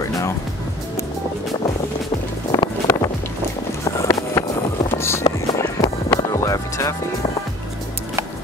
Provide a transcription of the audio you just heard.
Right now. Let's see. Another Laffy Taffy.